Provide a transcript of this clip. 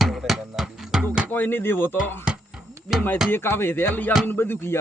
તો કે કોઈ નહીં દેવો તો બે માંથી એક આવે તે લઈ આવીને બધું કી.